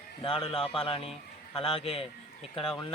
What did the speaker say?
దాడులు ఆపాలని, అలాగే ఇక్కడ ఉన్న.